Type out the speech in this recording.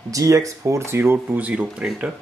GX4020 printer.